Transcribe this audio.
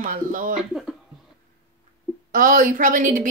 My lord. Oh, you probably need to be